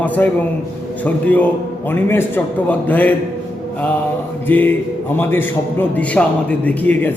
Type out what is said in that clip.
মহাশয় এবং স্বর্গীয় অনিমেষ চট্টোপাধ্যায়ের যে আমাদের স্বপ্ন দিশা আমাদের দেখিয়ে গেছে।